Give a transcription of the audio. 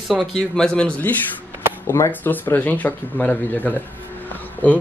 São aqui mais ou menos lixo. O Marcos trouxe pra gente, ó que maravilha, galera. Um